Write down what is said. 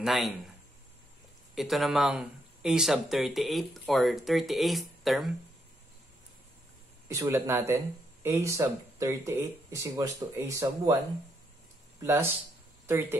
9. Ito namang A sub 38 or 38th term, isulat natin, A sub 38 is equals to A sub 1 plus 38.